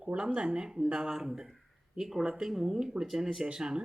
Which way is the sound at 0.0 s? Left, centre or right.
Right.